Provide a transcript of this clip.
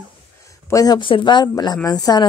Puedes observar las manzanas.